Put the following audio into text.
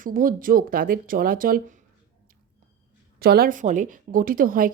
শুভ যোগ তাদের চলার ফলে গঠিত হয়।